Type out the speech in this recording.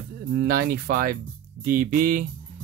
95 dB.